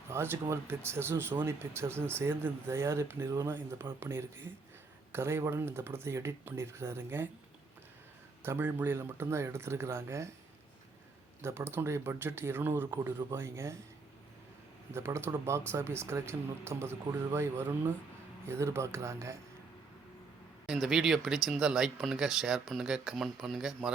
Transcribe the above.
Rajkamal பிக்சர்ஸும் Sony பிக்சர்ஸும் சேர்ந்து இந்த தயாரிப்பு நிறுவனம் இந்த படம் பண்ணியிருக்கு. கரைவாணன் இந்த படத்தை எடிட் பண்ணியிருக்கிறாருங்க. தமிழ் மொழியில் மட்டும்தான் எடுத்திருக்கிறாங்க. இந்த படத்தினுடைய பட்ஜெட் 200 கோடி ரூபாய்ங்க. இந்த படத்தோட box office collection 150 கோடி ரூபாய் வரும்னு எதிர்பார்க்குறாங்க. இந்த வீடியோ பிடிச்சிருந்தால் லைக் பண்ணுங்கள், ஷேர் பண்ணுங்கள், கமெண்ட் பண்ணுங்கள்.